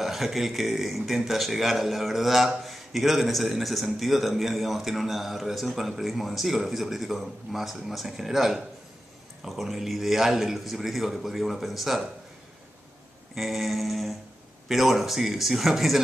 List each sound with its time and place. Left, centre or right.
0.0 s a man's voice: centre
13.3 s a man's voice: centre